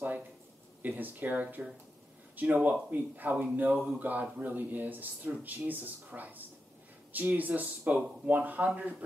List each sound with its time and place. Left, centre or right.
0.8 s speech: right